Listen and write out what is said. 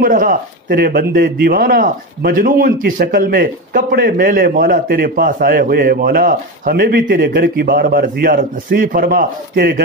रहा। तेरे बंदे दीवाना मजनून की शक्ल में कपड़े मेले मौला तेरे पास आए हुए हैं। मौला हमें भी तेरे घर की बार बार ज़ियारत नसीब फरमा, तेरे घर।